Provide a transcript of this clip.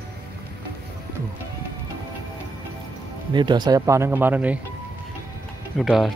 Tuh. Ini udah saya panen kemarin nih. Ini udah